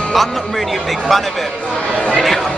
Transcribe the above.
I'm not really a big fan of it.